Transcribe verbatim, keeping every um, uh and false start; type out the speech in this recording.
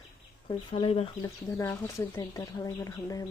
কই ফালাইবার খামনে ফুদা না করছেন তাই তার ফালাইবার খামনে।